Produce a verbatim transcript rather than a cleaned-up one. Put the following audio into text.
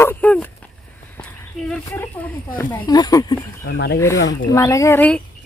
പോകുന്നുണ്ട്. മല കയറി വേണം പോകാൻ. മല കയറി.